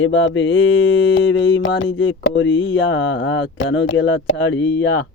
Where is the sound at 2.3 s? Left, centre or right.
Left.